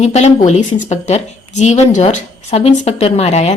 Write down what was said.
Thenhipalam police inspector Jeevan George, sub ഇൻസ്പെക്ടർമാരായ